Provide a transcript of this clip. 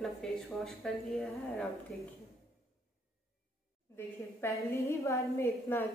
अपना face wash कर लिया है और अब देखिए पहली ही बार में इतना।